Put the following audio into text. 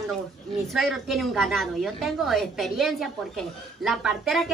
Mi suegro tiene un ganado, yo tengo experiencia porque la partera que